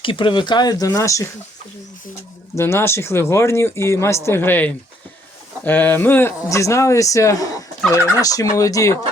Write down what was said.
Привикають до наших легорнів і мастер-греїв. Ми дізналися, наші молоді.